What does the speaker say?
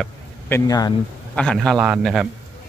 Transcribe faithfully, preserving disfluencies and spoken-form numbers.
เป็นงานอาหารฮาลาลนะครับ